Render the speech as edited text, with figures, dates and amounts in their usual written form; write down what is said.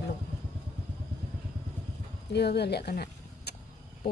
វាលក្ខណៈ។